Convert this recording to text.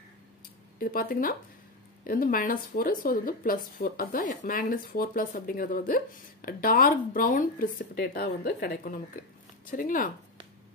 இது பார்த்தீங்கன்னா இது வந்து -4, ஸோ அது வந்து +4. அதுதான் மேங்கனீஸ் 4+ அப்படிங்கிறது வந்து டார்க் ப்ரௌன் ப்ரிசிபிடேட்டாக வந்து கிடைக்கும் நமக்கு. சரிங்களா?